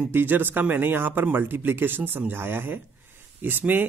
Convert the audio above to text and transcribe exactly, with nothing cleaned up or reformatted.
Integers का मैंने यहां पर मल्टीप्लिकेशन समझाया है। इसमें।